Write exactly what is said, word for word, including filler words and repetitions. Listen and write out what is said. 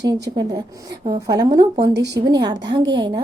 ఫలమును పొంది శివుని అర్ధాంగి అయిన.